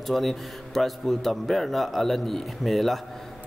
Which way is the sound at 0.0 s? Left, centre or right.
Centre.